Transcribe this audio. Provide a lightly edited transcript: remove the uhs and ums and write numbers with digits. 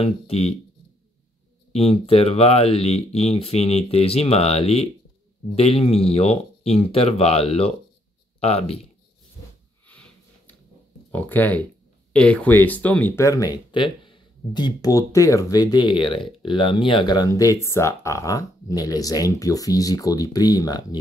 Quanti intervalli infinitesimali del mio intervallo AB. Ok? E questo mi permette di poter vedere la mia grandezza A, nell'esempio fisico di prima mi